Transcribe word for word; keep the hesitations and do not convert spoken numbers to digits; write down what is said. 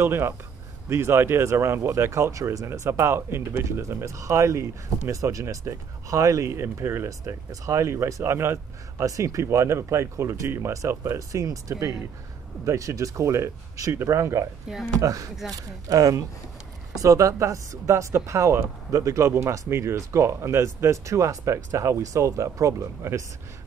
Building up these ideas around what their culture is, and it's about individualism. It's highly misogynistic, highly imperialistic, it's highly racist. I mean, I, I've seen people, I never played Call of Duty myself, but it seems to Yeah. be they should just call it Shoot the Brown Guy. Yeah, exactly. Um, so that, that's, that's the power that the global mass media has got. And there's, there's two aspects to how we solve that problem. And it's